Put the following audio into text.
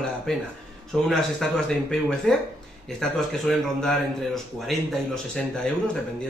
La pena. Son unas estatuas de PVC, estatuas que suelen rondar entre los 40 y los 60 euros, dependiendo.